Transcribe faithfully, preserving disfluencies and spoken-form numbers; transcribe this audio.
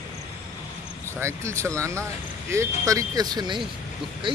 Cycle चलाना एक तरीके से नहीं, तो कई।